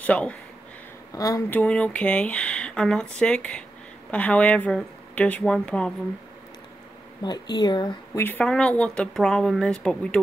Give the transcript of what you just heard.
So, I'm doing okay. I'm not sick, but however, there's one problem. My ear. We found out what the problem is, but we don't.